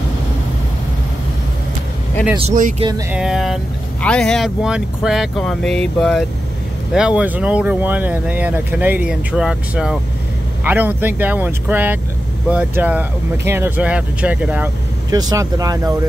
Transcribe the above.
And it's leaking, and I had one crack on me, but that was an older one and a Canadian truck, so I don't think that one's cracked, but mechanics will have to check it out. Just something I noticed.